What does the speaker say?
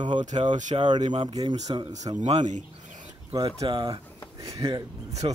Hotel, showered him up, gave him some money. But so.